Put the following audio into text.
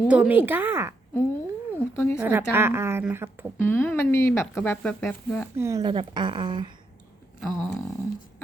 ตัว mega โอ้ตัวนี้ระดับ สวยจัง RR นะครับผม อืมมันมีแบบกระแวบแวบแวบด้วย ระดับ RR อ๋อ